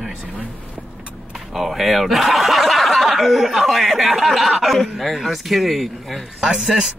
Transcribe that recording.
Oh, hell no. Oh, hell no. I was kidding. Assist.